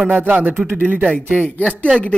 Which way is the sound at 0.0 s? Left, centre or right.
Right.